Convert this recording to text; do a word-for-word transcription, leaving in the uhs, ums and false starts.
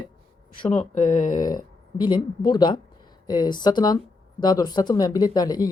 Şunu e, bilin. Burada e, satılan, daha doğrusu satılmayan biletlerle ilgili.